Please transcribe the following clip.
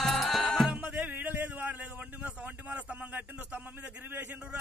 భ్రమరాంబదేవి ఈడలేదు వాడలేదు. ఒంటిమాల స్తంభం కట్టిండ్రు, స్తంభం మీద గిరివేసిండ్రు.